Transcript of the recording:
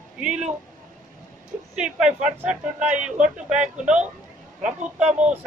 వీళ్ళు 55% ఉన్న ఈ ఓటు బ్యాంకును ప్రభుత్వము.